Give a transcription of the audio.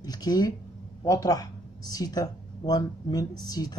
ال K واطرح سيتا 1 من سيتا.